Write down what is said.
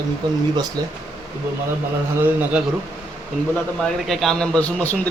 मी बसलो आहे. मला मला सांगत नका करू, पण बोला आता माझ्याकडे काही काम नाही, बसून बसून.